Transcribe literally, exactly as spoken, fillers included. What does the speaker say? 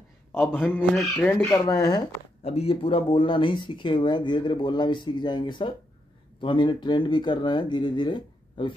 अब हम इन्हें ट्रेंड कर रहे हैं। अभी ये पूरा बोलना नहीं सीखे हुए हैं, धीरे धीरे बोलना भी सीख जाएंगे सर। तो हम इन्हें ट्रेंड भी कर रहे हैं धीरे धीरे। अभी।